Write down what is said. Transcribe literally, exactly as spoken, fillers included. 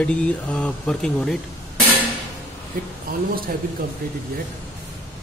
Already uh, working on it. It almost have been completed yet.